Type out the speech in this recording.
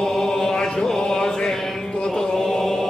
上善こと。